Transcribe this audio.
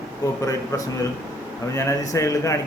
Copyright പ്രശ്നം വരും. അപ്പോൾ ഞാനത് ഈ സൈഡിൽ കാണിക്കാം.